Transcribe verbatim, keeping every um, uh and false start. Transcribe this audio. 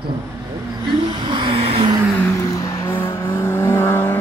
(no speech)